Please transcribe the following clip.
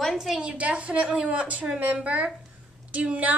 One thing you definitely want to remember, do not